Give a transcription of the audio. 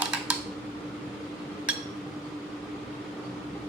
(no speech)